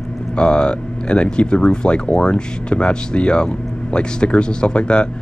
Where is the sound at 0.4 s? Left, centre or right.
Centre.